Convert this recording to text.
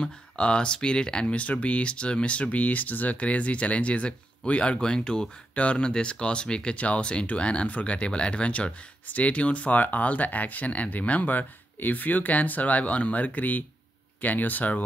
Spirit and Mr. Beast's crazy challenges, we are going to turn this cosmic chaos into an unforgettable adventure. Stay tuned for all the action and remember, if you can survive on Mercury, can you survive?